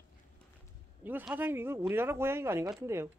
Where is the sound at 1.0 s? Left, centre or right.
Centre.